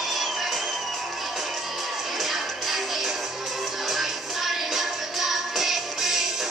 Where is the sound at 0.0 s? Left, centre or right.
Centre.